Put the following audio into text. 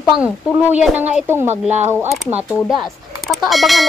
Upang tuluyan na nga itong maglaho at matudas. Pakaabangan.